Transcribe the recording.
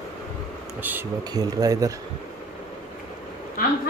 शिवा खेल रहा है इधर। आम।